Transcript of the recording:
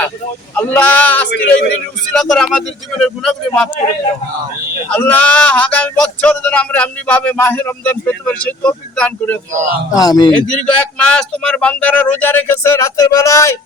আল্লাহ আজকের এই দিন উসিলা করে আমাদের জীবনের গুনাহগুলি মাফ করে দিও। আল্লাহ আগামী বছর যেন আমরা এমনি ভাবে মাহে রমজান পেতে পারি সেই তৌফিক দান করে দিও। আমিন। এই দীর্ঘ এক মাস তোমার বান্দারা রোজা রেখেছে রাতের বেলায়।